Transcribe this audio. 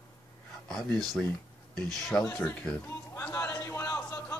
Obviously, a shelter kid. I'm not anyone else. I'll come.